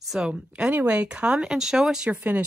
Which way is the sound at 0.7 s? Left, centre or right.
Right.